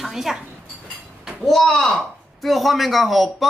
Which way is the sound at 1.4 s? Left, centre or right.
Centre.